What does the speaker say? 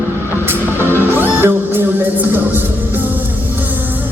No new let's go.